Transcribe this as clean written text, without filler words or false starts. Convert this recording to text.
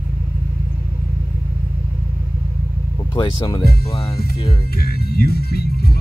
We'll play some of that Blind Fury. Can you beat?